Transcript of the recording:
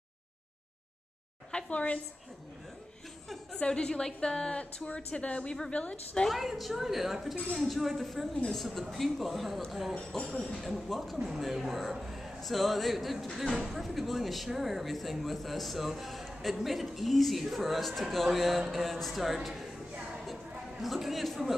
Hi, Florence. Hello. So did you like the tour to the Weaver Village today? I enjoyed it. I particularly enjoyed the friendliness of the people, how open and welcoming they were. So they were perfectly willing to share everything with us. So it made it easy for us to go in and start looking at it from